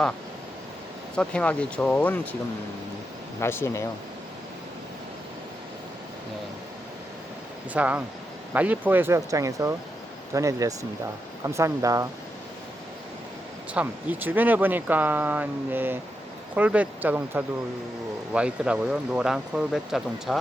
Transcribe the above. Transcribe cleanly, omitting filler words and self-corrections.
서핑하기 좋은 지금 날씨네요. 네. 이상 만리포 해수욕장에서 전해드렸습니다. 감사합니다. 참, 이 주변에 보니까 이제 콜벳 자동차도 와 있더라고요. 노란 콜벳 자동차.